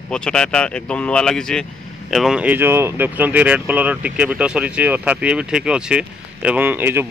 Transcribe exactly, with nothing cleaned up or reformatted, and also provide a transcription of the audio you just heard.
ପଛ ଟାୟାରଟା ଏକଦମ ନୂଆ ଲାଗିଛି। ଏବଂ ଏଇ ଯେଉଁ ଦେଖୁଛନ୍ତି, ରେଡ୍ କଲର୍ ଟିକେ ବିଟ ସରିଛି, ଅର୍ଥାତ୍ ଇଏ ବି ଠିକ୍ ଅଛି। ଏବଂ ଏଇ ଯେଉଁ।